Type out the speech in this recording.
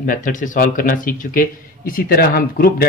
Method से solve करना सीख चुके। इसी तरह हम ग्रुप।